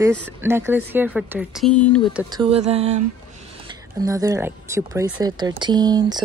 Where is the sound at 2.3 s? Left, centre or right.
Centre.